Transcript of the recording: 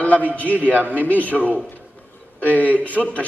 Alla vigilia mi misiru sutta.